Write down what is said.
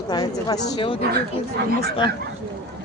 Вас ще один з моста.